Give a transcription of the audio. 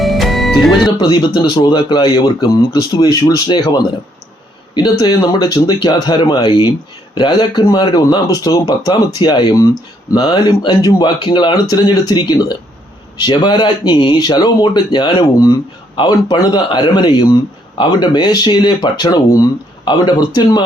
തിരുവചന പ്രദീപത്തിന്റെ ശ്രോതാക്കളായ ഏവർക്കും ക്രിസ്തുയേശുവിൽ സ്നേഹവന്ദനം. ഇന്നത്തെ നമ്മുടെ ചിന്തയ്ക്ക് ആധാരമായി രാജാക്കന്മാരുടെ ഒന്നാം പുസ്തകം 10-ാം അധ്യായം 4ഉം 5ഉം വാക്യങ്ങളാണ് തിരഞ്ഞെടുത്തിരിക്കുന്നത്. ശെബാരാജ്ഞി ശലോമോന്റെ ജ്ഞാനവും അവൻ പണിത അരമനയും അവന്റെ മേശയിലെ ഭക്ഷണവും അവന്റെ ഭൃത്യന്മാർ.